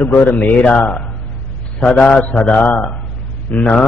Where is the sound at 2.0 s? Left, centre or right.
Left.